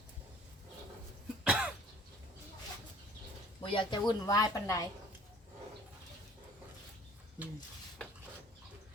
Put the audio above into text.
บ่อยากจะวุ่นวายปานใด